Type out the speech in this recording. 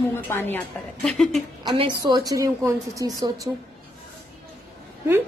मुंह में पानी आता रहता है। अब मैं सोच रही हूँ कौन सी चीज सोचूं।